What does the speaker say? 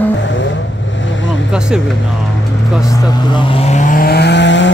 この浮かしてるけどな、浮かしたくら。